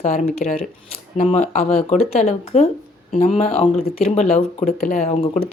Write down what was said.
ஆரம்பிக்கிறாரு. நம்ம அவ கொடுத்த அளவுக்கு நம்ம அவங்களுக்கு திரும்ப லவ் கொடுக்கல, அவங்க கொடுத்த.